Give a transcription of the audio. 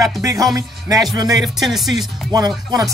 Got the big homie, Nashville native, Tennessee's one of